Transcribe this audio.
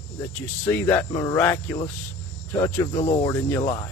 That you see that miraculous touch of the Lord in your life.